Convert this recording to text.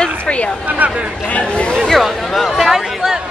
This is for you. I'm not very thank you. You're welcome. Say hi to Flip.